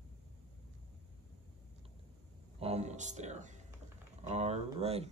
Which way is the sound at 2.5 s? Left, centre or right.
Right.